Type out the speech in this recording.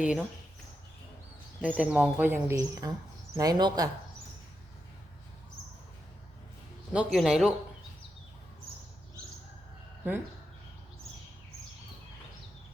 ดีเนาะ ได้แต่มองก็ยังดี เอ้าไหนนกอ่ะ นกอยู่ไหนลูก หืม